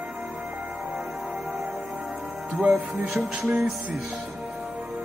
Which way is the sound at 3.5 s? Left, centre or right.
Centre.